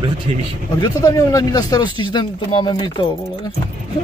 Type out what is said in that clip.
A kdo to tam měl mít na starosti, že to máme my to, vole?